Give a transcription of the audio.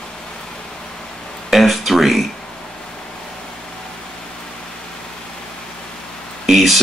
F3. E6.